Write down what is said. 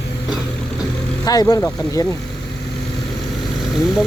ไทยเบิ่งดอกกันเห็น บ่